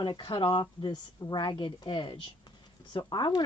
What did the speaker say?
To cut off this ragged edge. So I want